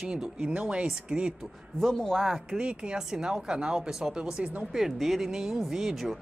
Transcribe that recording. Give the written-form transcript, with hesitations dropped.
E não é inscrito, vamos lá, clica em assinar o canal, pessoal, para vocês não perderem nenhum vídeo.